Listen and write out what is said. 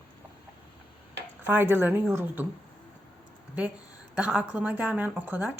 Faydalarını yoruldum. Ve daha aklıma gelmeyen o kadar.